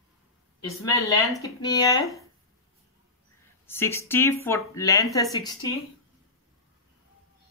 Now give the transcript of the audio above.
इसमें लेंथ कितनी है? 60 फुट लेंथ है 60।